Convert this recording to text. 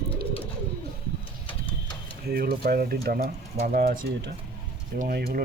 এই হলো পায়রাটির ডানা বাঁধা আছে এটা, এবং এই হলো।